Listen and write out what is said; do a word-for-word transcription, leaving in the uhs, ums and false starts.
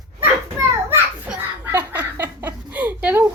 এরকম।